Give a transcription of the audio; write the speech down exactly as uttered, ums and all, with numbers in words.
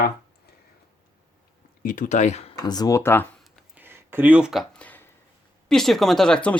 I tutaj złota kryjówka. Piszcie w komentarzach, co myślicie.